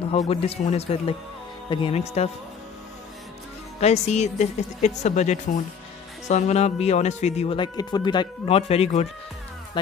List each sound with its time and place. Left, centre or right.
0.1 s speech: left
3.8 s speech: left